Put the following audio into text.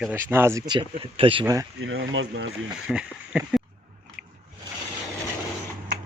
Arkadaş nazikçe taşımaya. İnanılmaz naziyim.